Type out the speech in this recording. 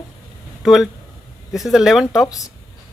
12. This is 11 tops.